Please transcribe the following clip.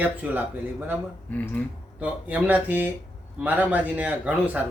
Capsule આપેલી, બરાબર? હમ હમ. તો એમનાથી મારા માજીને ઘણું સારું.